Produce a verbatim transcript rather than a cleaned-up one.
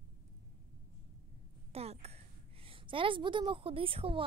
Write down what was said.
Так. Зараз будемо кудись ховати.